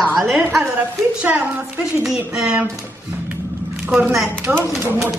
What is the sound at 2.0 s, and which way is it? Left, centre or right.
Speech, centre.